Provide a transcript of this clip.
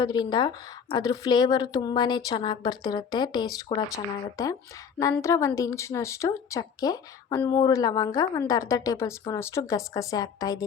ಅದರಿಂದ ಅದ್ರ ಫ್ಲೇವರ್ ತುಂಬಾ ಚೆನ್ನಾಗಿ ಬರ್ತಿರುತ್ತೆ, ಟೇಸ್ಟ್ ಕೂಡ ಚೆನ್ನಾಗುತ್ತೆ. ನಂತರ 1 ಇಂಚಿನಷ್ಟು ಚಕ್ಕೆ, ಒಂದು 3 ಲವಂಗ, ಒಂದು ಅರ್ಧ ಟೇಬಲ್ ಸ್ಪೂನಷ್ಟು ಗಸಗಸೆ ಹಾಕ್ತಾಯಿದ್ದೀನಿ.